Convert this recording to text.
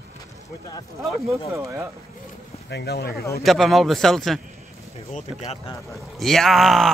Oh, dat moet wel, ja. Ik denk dat we een grote, Ik heb hem al besteld, hè. Een grote gap hebben. Ja!